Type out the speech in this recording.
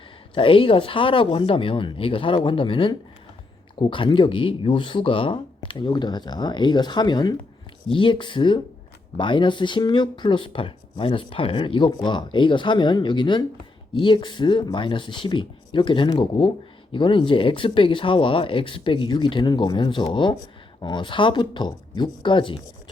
자, a가 4라고 한다면은 그 간격이 요 수가 여기다 하자. A가 4면 2x 마이너스 16 플러스 8 마이너스 8 이것과 a가 4면 여기는 2x 마이너스 12 이렇게 되는 거고, 이거는 이제 x 빼기 4와 x 빼기 6이 되는 거면서 4부터 6까지.